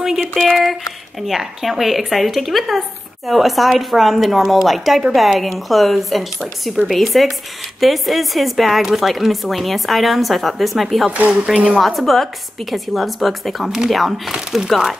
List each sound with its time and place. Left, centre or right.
0.2 s speech: centre
1.2 s speech: centre